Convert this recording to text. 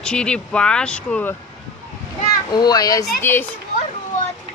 Черепашку. Да. Ой, а здесь... Его рот.